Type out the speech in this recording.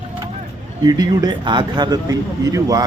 ഇടിയുടെ ആഘാതത്തിൽ ഇരു.